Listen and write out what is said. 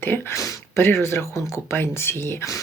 При розрахунку пенсії.